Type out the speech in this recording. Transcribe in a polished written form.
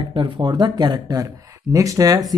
For the character. Next है।